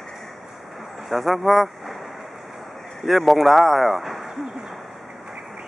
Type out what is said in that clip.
小三花，你咧摸蜊仔哦？